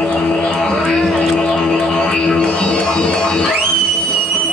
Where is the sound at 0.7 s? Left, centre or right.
Centre.